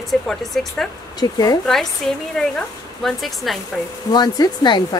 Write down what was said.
से 46 तक। ठीक है। प्राइस सेम ही रहेगा, 1695। 1695।